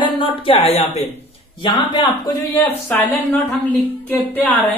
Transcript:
not क्या है यहाँ पे आपको जो ये एप्सिलॉन not हम लिखते आ रहे